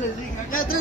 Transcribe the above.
Les dije, acá.